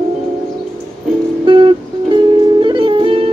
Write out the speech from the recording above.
(no speech)